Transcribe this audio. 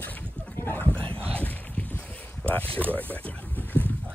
That should work better.